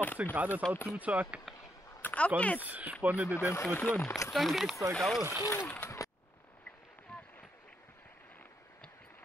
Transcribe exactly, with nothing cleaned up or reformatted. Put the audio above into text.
achtzehn Grad ist auch zugesagt. Ganz Auf geht's! Spannende Temperaturen. Dann geht's. Zeig aus.